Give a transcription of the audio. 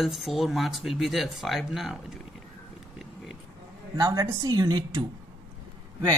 4 marks will be there, 5 ના આવવા જોઈએ. Wait, wait, wait. Now let us see unit 2, where